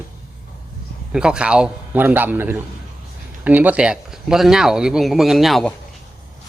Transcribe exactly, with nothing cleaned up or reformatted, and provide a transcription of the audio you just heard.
มันขาวๆหัวดำๆนะพี่น้อง อันนี้บ่แตกบ่ทันยาวอยู่เบิ่งเบิ่งกันยาวบ่